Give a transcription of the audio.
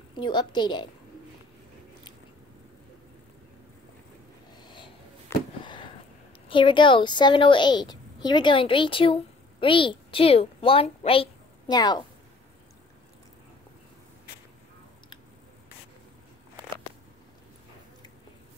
You updated. Here we go, 7:08. Here we go in 3, 2, 3, 2, 1, right now.